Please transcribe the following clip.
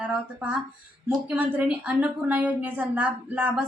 आहोत. पहा, मुख्यमंत्र्यांनी अन्नपूर्णा योजनेचा लाभ.